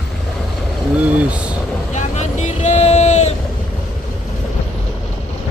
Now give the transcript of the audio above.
Wis. Jangan direm.